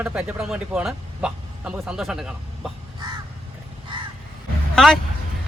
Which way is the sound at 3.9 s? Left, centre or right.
Centre.